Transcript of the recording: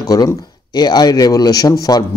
করুন AI revolution for.